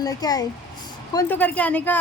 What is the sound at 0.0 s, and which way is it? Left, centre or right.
A woman's voice, centre.